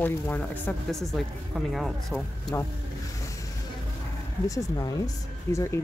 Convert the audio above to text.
41, except this is like coming out, so no. This is nice. These are